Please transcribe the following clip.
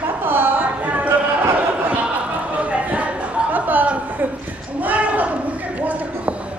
パパ。パパ。お前のこともう一回壊したか。